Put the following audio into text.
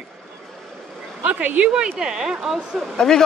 Okay, you wait there. I'll sort. Have you got?